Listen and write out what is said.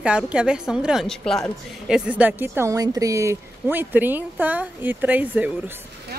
Caro que a versão grande, claro. Esses daqui estão entre 1,30 e 3 euros.